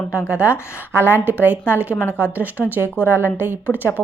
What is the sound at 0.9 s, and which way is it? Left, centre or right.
Speech, right.